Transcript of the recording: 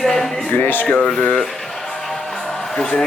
Güneş gördü. Gözenek.